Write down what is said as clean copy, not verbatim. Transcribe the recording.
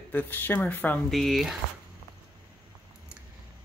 The shimmer from the